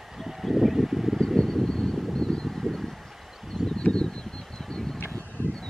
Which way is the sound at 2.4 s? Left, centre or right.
Centre.